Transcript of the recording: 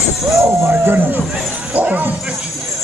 Oh my goodness. Oh.